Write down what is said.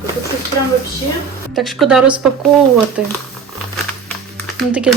Тут щось прям вообще. Так шкода розпаковувати. Ну, таке.